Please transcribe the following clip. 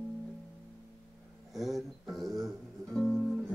And